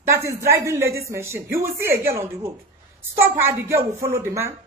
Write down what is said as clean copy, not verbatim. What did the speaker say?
That is driving ladies machine. He will see a girl on the road. Stop her, the girl will follow the man.